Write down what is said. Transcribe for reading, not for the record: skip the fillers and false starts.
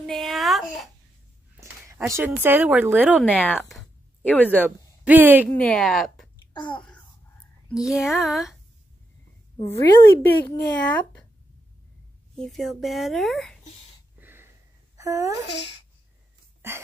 Nap. I shouldn't say the word little nap. It was a big nap. Oh. Yeah. Really big nap. You feel better? Huh?